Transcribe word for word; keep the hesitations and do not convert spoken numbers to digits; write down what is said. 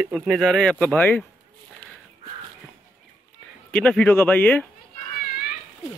उठने जा रहे हैं आपका भाई। कितना फीट होगा भाई ये?